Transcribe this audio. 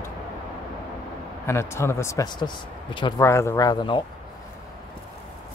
And a ton of asbestos, which I'd rather not.